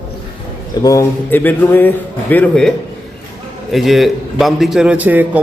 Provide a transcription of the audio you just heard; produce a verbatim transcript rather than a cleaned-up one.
এবং এই বেডরুমে বের হয়ে এই যে বাম দিকটা রয়েছে।